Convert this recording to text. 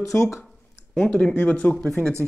Unter dem Überzug befindet sich